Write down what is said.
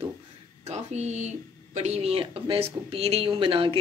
तो काफ़ी पड़ी हुई हैं। अब मैं इसको पी रही हूँ बना के।